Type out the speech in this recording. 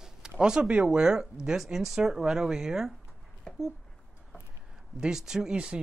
Also be aware, this insert right over here, whoop, these two ECU